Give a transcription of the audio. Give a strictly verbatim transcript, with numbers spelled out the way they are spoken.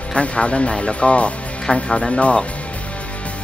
ข้างเท้าด้านในแล้วก็ข้างเท้าด้านนอก